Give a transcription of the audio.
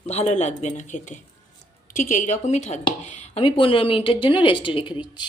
ভালো লাগবে না খেতে। ঠিক এই রকমই থাকবে। আমি 15 মিনিটের জন্য রেস্টে রেখে দিচ্ছি।